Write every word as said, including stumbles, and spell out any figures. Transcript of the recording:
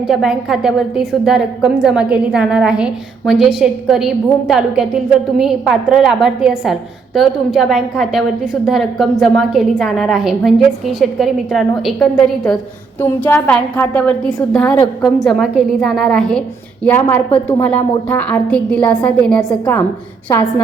Bank खात्यावरती सुद्धा रक्कम जमा केली जाणार आहे. म्हणजे शेतकरी भूम तालुक्यातील जर तुम्ही पात्र लाभार्थी असाल तर तुमच्या बँक खात्यावरती सुद्धा रक्कम जमा केली जाणार आहे. म्हणजेच की शेतकरी मित्रांनो, एकंदरीतच तुमच्या बँक खात्यावरती सुद्धा रक्कम जमा केली जाणार आहे. यामार्फत तुम्हाला मोठा आर्थिक दिलासा देण्याचं काम शासना.